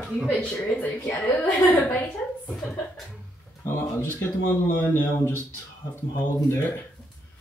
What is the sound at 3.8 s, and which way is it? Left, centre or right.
Speech, left.